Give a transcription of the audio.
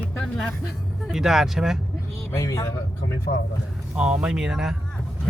ต้อนรับ มีด่านใช่ไหม ไม่มีแล้วเขาไม่เฝ้าตอนนี้ อ๋อ ไม่มีแล้วนะ